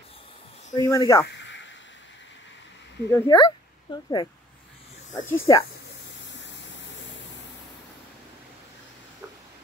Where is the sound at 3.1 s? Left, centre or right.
Centre.